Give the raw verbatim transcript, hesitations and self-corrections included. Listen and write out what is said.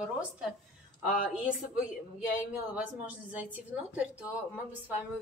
Роста. Если бы я имела возможность зайти внутрь, то мы бы с вами